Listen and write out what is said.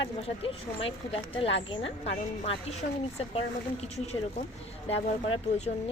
গাছ বসাতে সময় খুব একটা লাগে না, কারণ মাটির সঙ্গে মিক্স আপ করার মতন কিছুই সেরকম ব্যবহার করার প্রয়োজন নেই।